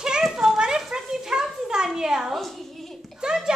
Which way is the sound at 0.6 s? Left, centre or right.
Centre.